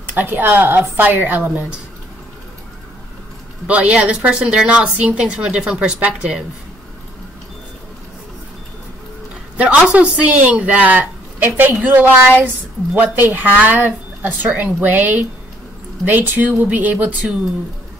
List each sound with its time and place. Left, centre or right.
0.0 s a woman's voice: right
3.6 s a woman's voice: centre
9.9 s a woman's voice: right